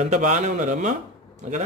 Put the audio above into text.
అంతా బాగానే ఉన్నారమ్మా అక్కడ?